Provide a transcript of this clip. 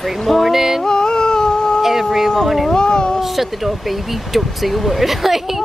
Every morning, girl, shut the door, baby, don't say a word.